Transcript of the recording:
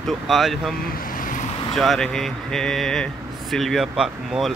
तो आज हम जा रहे हैं Sylvia park mall.